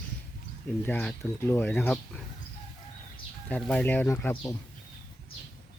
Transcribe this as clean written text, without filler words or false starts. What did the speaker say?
กินหญ้าต้นกล้วยนะครับ จัดไว้แล้วนะครับผม